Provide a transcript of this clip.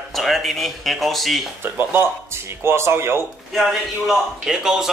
做一点呢，起锅丝，做薄薄，起锅烧油，加热油落，起锅。